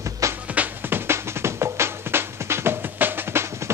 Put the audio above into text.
(no speech)